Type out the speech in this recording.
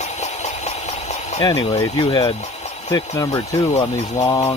Anyway, if you had thick number 2 on these long